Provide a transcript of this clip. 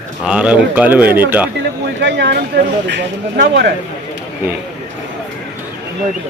6:45 മേനിട്ടാ. എന്നാ പോരെ.